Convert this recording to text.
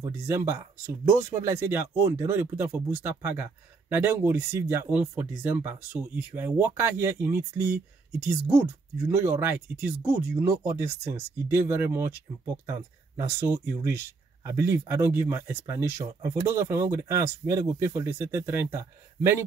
For December. So those people like say their own, they know they put them for busta paga. Now then go receive their own for December. So if you are a worker here in Italy, it is good you know your right. It is good you know all these things. It is very much important. Now so you reach. I believe I don't give my explanation. And for those of you who go to ask where they go pay for the recette 30, many.